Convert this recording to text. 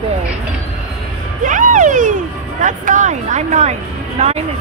Yay! That's 9. I'm 9. 9.